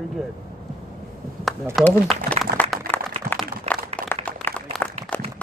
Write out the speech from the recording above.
Very good. Now, Kelvin.